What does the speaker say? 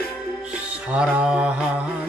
사랑.